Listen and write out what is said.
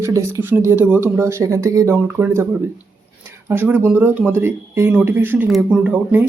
ডেসক্রিপশনে দিয়ে দেবো, তোমরা সেখান থেকে ডাউনলোড করে নিতে পারবে। আশা করি বন্ধুরা, তোমাদের এই নোটিফিকেশনটি নিয়ে কোনো ডাউট নেই।